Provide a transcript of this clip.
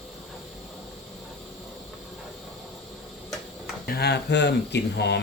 5 เพิ่มกลิ่นหอม